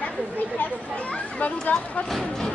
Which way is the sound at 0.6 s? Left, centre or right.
Left.